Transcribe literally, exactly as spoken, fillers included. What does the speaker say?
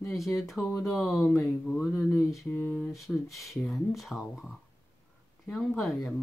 那些偷到美国的那些是前朝哈，江派人。